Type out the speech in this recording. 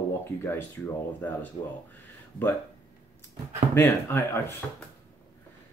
Walk you guys through all of that as well. But man, I